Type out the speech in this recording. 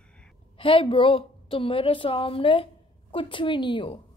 हे bro, तुम मेरे सामने कुछ भी नहीं हो।